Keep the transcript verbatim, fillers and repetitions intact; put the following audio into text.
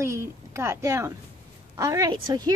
Got down. All right, so here.